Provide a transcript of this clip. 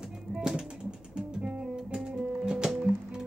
(no speech)